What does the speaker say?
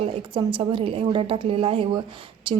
एक चमचा भरेल एवढा टाकलेला आहे व.